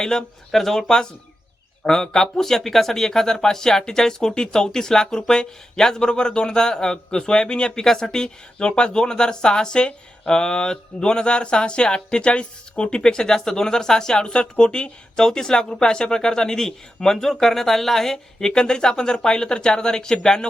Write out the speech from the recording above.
पाहिलं तर जवळपास कापूस या पिकासाठी 1548 कोटी 34 लाख रुपये, याचबरोबर 2000 सोयाबीन या पिकासाठी जवळपास 2648 कोटीपेक्षा जास्त, 2668 कोटी 34 लाख रुपये अशा प्रकारचा निधी मंजूर करण्यात आलेला आहे. एकंदरीत आपण जर पाहिलं तर 4192.